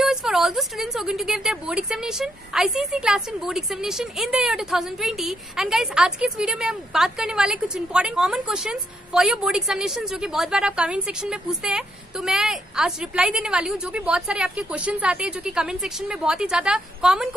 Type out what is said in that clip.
Is for all the students who are going to give their board examination, ICSE class 10 board examination in the year 2020. And guys, आज के इस video में हम बात करने वाले कुछ important common questions for your board examination, जो कि बहुत बार आप कमेंट सेक्शन में पूछते हैं, तो मैं आज रिप्लाई देने वाली हूँ। जो भी बहुत सारे आपके क्वेश्चंस आते हैं जो कि कमेंट सेक्शन में बहुत ही ज्यादा कॉमन।